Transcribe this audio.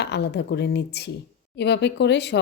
আলাদা করে নিচ্ছি। এভাবে করে সব।